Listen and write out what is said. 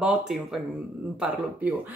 Botti, poi non parlo più.